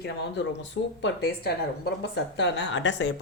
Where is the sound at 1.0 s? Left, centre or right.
Left.